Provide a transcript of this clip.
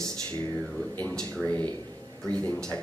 To integrate breathing techniques.